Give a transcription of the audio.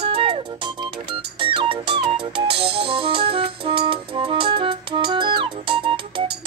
(no speech)